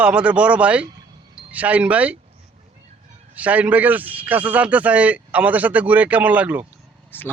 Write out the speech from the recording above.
আমাদের বড় ভাই শাহিন ভাই, শাহিন ভাইয়ের কাছে জানতে চাই আমাদের সাথে ঘুরে কেমন লাগলো।